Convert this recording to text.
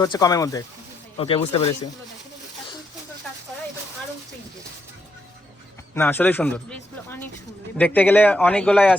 হচ্ছে কমের মধ্যে। ওকে, বুঝতে পেরেছি। এগুলো দেখেন, এগুলো এত সুন্দর কাজ করা এবং আরং প্রিন্টেড। না, আসলেই সুন্দর। ড্রেসগুলো অনেক সুন্দর। দেখতে গেলে অনেকগুলাই।